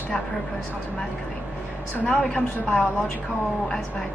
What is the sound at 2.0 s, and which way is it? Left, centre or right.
Speech, centre.